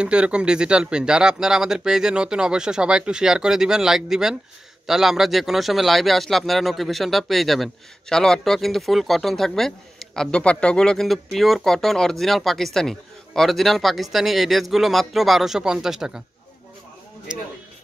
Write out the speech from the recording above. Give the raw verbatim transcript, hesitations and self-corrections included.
কিন্তু এরকম digital print. যারা আপনারা আমাদের পেজে নতুন, অবশ্যই সবাই একটু শেয়ার করে দিবেন, লাইক দিবেন, তাহলে আমরা যে কোনো সময় লাইভে আসলে আপনারা নোটিফিকেশনটা পেয়ে যাবেন। সালোয়ারটাও কিন্তু ফুল কটন থাকবে, আর দোপাট্টাগুলো কিন্তু pure cotton, original Pakistani, original Pakistani. এই ড্রেসগুলো মাত্র বারোশো পঞ্চাশ টাকা।